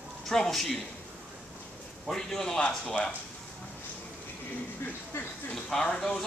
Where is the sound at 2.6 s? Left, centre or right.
Centre.